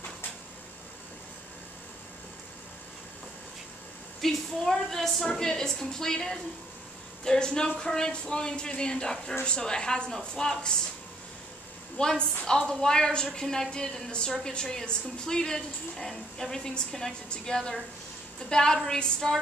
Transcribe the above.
Before the circuit is completed, there's no current flowing through the inductor, so it has no flux. Once all the wires are connected and the circuitry is completed and everything's connected together, the battery starts.